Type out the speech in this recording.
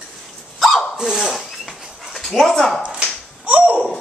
Water! Oh!